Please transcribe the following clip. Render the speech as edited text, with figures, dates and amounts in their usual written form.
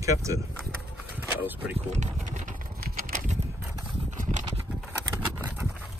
Kept it. That was pretty cool.